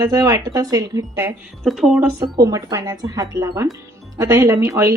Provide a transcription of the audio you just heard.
जर वाटत असेल घट्ट आहे तर थोडंसं कोमट पाण्याचा हात लावा. आता ह्याला मी ऑइल.